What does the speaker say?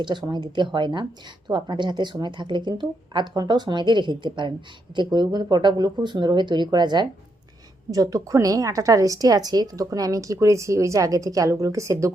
একটা সময় দিতে হয় না। তো আপনাদের হাতে সময় থাকলে কিন্তু আধ ঘন্টাও সময় দিয়ে রেখে দিতে পারেন। এতে করেও কিন্তু পরোটাগুলো খুব সুন্দরভাবে তৈরি করা যায়। যতক্ষণে আটাটা রেস্টে আছে ততক্ষণে আমি কি করেছি, ওই যে আগে থেকে আলুগুলোকে সেদ্ধ।